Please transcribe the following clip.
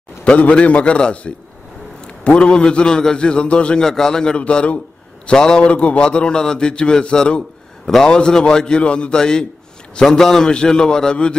తదుపరి మకర రాశి. పూర్వ మిత్రులను కలిసి సంతోషంగా కాలం గడుపుతారు. చాలా వరకు పాత రుణాలను తీర్చివేస్తారు. రావాల్సిన బాకీలు అందుతాయి. సంతానం విషయంలో వారి అభివృద్ధి.